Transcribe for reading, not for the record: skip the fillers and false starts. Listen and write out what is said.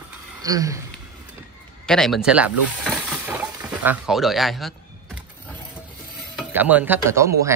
Cái này mình sẽ làm luôn, khỏi đợi ai hết. Cảm ơn khách là tối mua hàng.